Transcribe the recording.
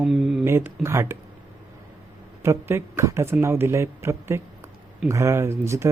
घाट. प्रत्येक घाटाचं नाव दिलं आहे. प्रत्येक घरा जिथं.